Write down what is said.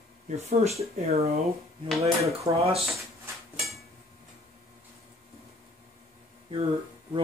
Your first arrow, you'll lay it across your